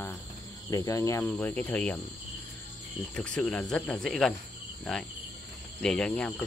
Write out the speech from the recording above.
Để cho anh em với cái thời điểm thực sự là rất là dễ gần. Đấy. Để cho anh em cực.